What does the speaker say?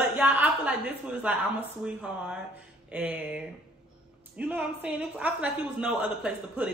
But y'all, I feel like this one is like, I'm a sweetheart, and you know what I'm saying? I feel like it was no other place to put it.